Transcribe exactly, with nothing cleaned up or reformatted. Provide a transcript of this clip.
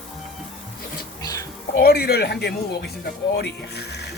꼬리를 한 개 먹어보겠습니다. 꼬리.